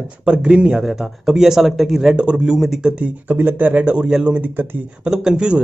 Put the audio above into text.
पर ग्रीन नहीं याद रहता। कभी ऐसा लगता है कि रेड और ब्लू में दिक्कत थी, कभी लगता है रेड और येलो में दिक्कत थी, मतलब कंफ्यूज हो।